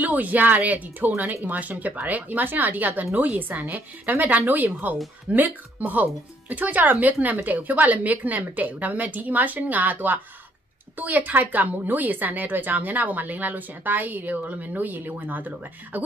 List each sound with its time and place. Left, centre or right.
0.0 s a woman's voice: right